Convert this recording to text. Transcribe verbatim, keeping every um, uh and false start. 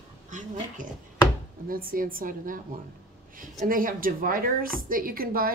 I like it. And that's the inside of that one. And they have dividers that you can buy.